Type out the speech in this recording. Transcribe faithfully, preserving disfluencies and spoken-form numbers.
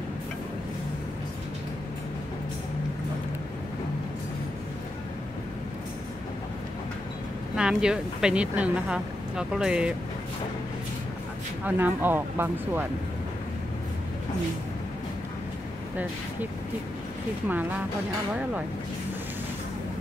น้ำเยอะไปนิดนึงนะคะ เราก็เลย เอาน้ำออกบางส่วน แต่พริกพริกพริกมาล่าเขาเนี่ยอร่อยอร่อย